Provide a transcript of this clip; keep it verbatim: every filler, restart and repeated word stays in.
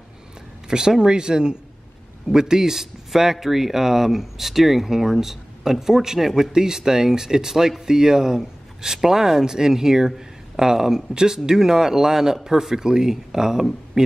For some reason, with these factory um, steering horns, unfortunate with these things, it's like the uh, splines in here um, just do not line up perfectly, um, you